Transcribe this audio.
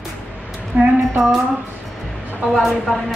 Ngayon ito, sa kawali pa rin.